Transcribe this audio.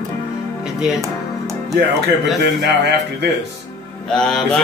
And then. Yeah, okay, but then now after this.